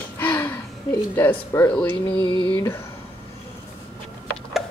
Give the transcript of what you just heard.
They desperately need.